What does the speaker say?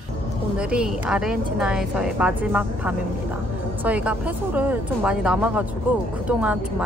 오늘이 아르헨티나에서의 마지막 밤입니다. 저희가 페소를 좀 많이 남아가지고 그동안 좀